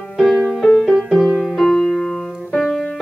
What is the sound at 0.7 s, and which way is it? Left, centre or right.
Music, centre.